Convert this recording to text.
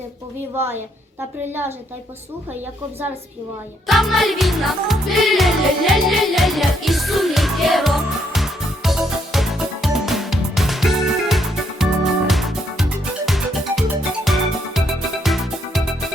Повіває, та приляже, та й послухає, як кобзар співає. Там Мальвіна, ля-ля-ля-ля-ля-ля, і сумний П'єро.